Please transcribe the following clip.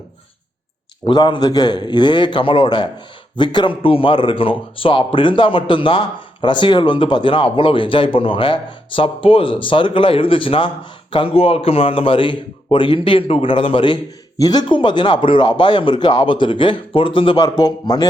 உதாரணத்துக்கு இதே கமலோட விக்ரம் 2 மாதிரி இருக்கணும். ஸோ அப்படி இருந்தால் மட்டும்தான் ரசிகர்கள் வந்து பார்த்தீங்கன்னா அவ்வளோ என்ஜாய் பண்ணுவாங்க. சப்போஸ் சறுக்கலாக இருந்துச்சுன்னா கங்குவாவுக்கு நடந்த மாதிரி, ஒரு இந்தியன் 2க்கு நடந்த மாதிரி இதுக்கும் பார்த்தீங்கன்னா அப்படி ஒரு அபாயம் இருக்குது, ஆபத்து இருக்குது. பொறுத்திருந்து பார்ப்போம். மணி.